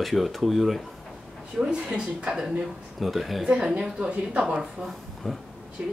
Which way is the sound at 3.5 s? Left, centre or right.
Centre.